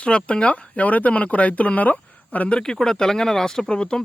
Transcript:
వ్యాప్తంగా ఎవరైతే మనకు రైతులు ఉన్నారో వారందరికీ కూడా తెలంగాణ రాష్ట్ర ప్రభుత్వం.